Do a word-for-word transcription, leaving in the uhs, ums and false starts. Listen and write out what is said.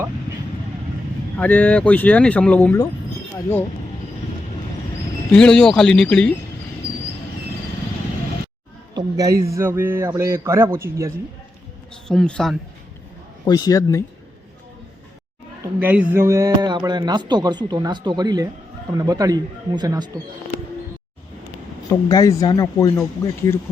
આજે કોઈ છે નહીં સમલો બમલો. આ જો ભીડ જો ખાલી નીકળી. તો ગાઈઝ, હવે આપણે ઘરે પહોંચી ગયા છીએ. સુમસાન, કોઈ છે જ નહીં. તો ગાઈઝ, હવે આપણે નાસ્તો કરશું, તો નાસ્તો કરી લે, તમને બતાડીએ હું છે નાસ્તો. તો ગાઈઝ, આનો કોઈ ન પૂગે ખીર.